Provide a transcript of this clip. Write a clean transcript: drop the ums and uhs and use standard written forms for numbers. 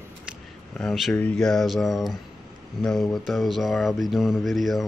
I'm sure you guys all know what those are. I'll be doing a video